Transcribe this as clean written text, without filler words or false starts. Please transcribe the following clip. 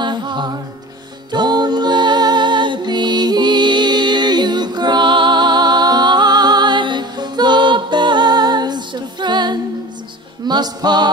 Heart. Don't let me hear you cry. The best of friends must part.